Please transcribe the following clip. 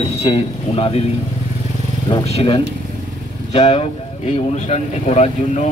এসেছে, ওনাদেরই লোক ছিলেন। যাই হোক, এই অনুষ্ঠানটি করার জন্য।